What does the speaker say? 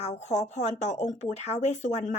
ขอพรต่อองค์ปู่ท้าวเวสสุวรรณ